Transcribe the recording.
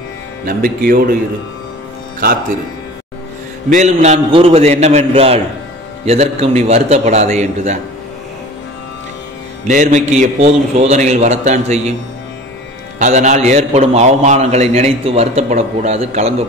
நம்பிக்கையோடு இரு, காத்திரு. மேலும் நான் கூறுவது என்னவென்றால், எதற்கும் நீ வருத்தப்படாதே என்றுதான். நேர்மைக்கு எப்போதும் சோதனைகள் வரத்தான் செய்யும். அதனால் ஏற்படும் அவமானங்களை நினைத்து வருத்தப்படக்கூடாது, கலங்க.